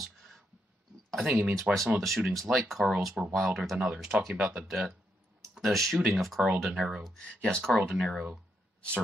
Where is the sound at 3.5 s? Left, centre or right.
Centre.